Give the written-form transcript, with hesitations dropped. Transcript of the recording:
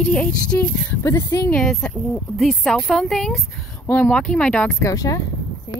ADHD. But the thing is, these cell phone things, while I'm walking my dog Scotia, see?